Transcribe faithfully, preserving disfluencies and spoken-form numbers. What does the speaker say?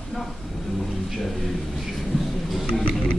No. Devo annunciare così.